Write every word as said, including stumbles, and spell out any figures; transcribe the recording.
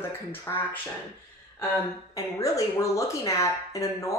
The contraction. Um, and really, we're looking at, in a normal